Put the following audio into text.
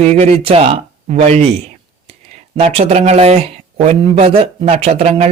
സ്വീകരിച്ച വഴി നക്ഷത്രങ്ങളെ 9 നക്ഷത്രങ്ങൾ.